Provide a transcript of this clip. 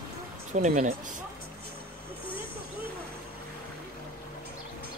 20 minutes.